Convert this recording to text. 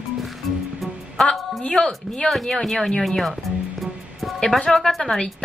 あ、匂う匂う匂う匂う匂う匂う。え、場所分かったなら行っ